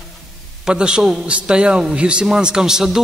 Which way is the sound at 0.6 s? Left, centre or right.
Centre.